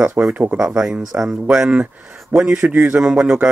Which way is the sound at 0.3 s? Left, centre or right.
Right.